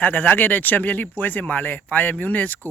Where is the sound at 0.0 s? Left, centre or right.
Left.